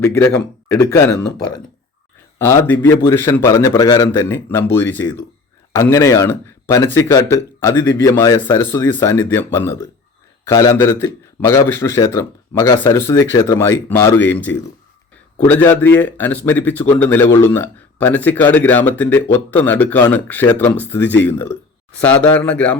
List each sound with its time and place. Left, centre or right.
0.0 s a man's voice: centre